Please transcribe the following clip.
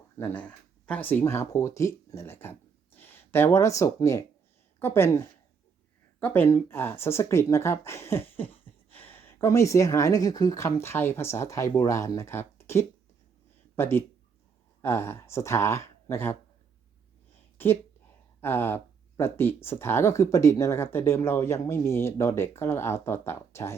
นั่นนะพระศรีมหาโพธินั่นแหละครับ แต่วรศกเนี่ย ก็เป็นสันสกฤตนะครับ ก็ไม่เสียหายนั่นคือคำไทยภาษาไทยโบราณนะครับ คิด ประดิษฐ์ สถานะครับ คิด ประติสถาก็คือประดิษฐ์นั่นแหละครับ แต่เดิมเรายังไม่มีดอเด็กก็เราเอาต่อเต่าใช้